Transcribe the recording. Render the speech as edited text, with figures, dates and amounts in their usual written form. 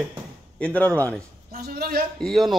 Interior, Bang Nis. Langsung terus ya. Iya no.